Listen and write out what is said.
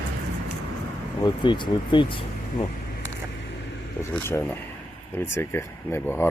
Летить, летить. Ну, то звичайно. Дивіться, яке небо гарне.